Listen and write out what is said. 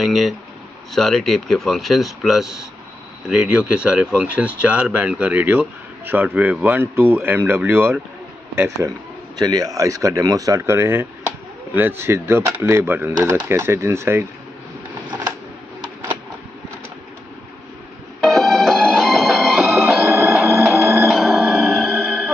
आएंगे सारे टेप के functions plus radio के सारे फंक्शंस। 4 बैंड का radio, short wave 1, 2, MW और FM। चलिए इसका डेमो स्टार्ट कर रहे हैं। Let's hit the play button. There is a cassette inside.